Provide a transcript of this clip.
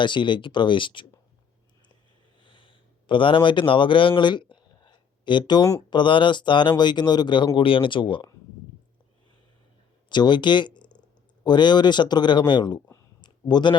രാശിയിലേക്ക് പ്രവേശിച്ചു. പ്രധാനമായിട്ടും നവഗ്രഹങ്ങളിൽ ഏറ്റവും പ്രധാന സ്ഥാനം വഹിക്കുന്ന ഒരു ഗ്രഹം കൂടിയാണ് ചൊവ്വ. ചൊവ്വയ്ക്ക് ഒരേ ഒരു ശത്രുഗ്രഹമേ ഉള്ളൂ, ബുധനാണ്.